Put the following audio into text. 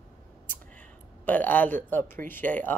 But I appreciate